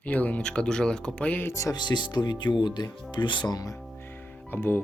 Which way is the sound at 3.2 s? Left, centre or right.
Left.